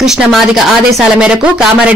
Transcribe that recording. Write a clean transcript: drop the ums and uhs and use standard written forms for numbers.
కృష్ణ మాదిగ ఆదేశాల మేరకు కామారెడ్డి.